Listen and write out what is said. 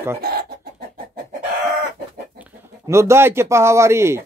Ну дайте поговорить.